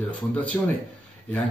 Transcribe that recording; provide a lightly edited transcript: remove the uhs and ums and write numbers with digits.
Della Fondazione e anche.